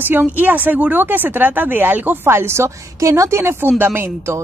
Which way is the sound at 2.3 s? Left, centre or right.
Right.